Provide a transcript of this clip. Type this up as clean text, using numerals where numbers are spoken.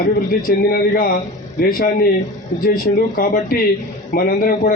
అభివృద్ధి చెందినదిగా దేశాన్ని చేసిండు. కాబట్టి మనందరం కూడా.